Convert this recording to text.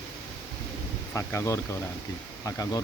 ফাঁকা ঘর করা আর কি, ফাঁকা ঘর।